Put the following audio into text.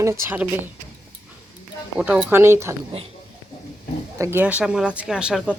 ছাড়বে, ওটা ওখানেই থাকবে। তা গ্যাস আমার আজকে আসার কথা।